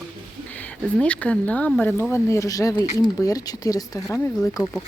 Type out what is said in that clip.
Знижка на маринований рожевий імбир 400 грамів, велика упаковка.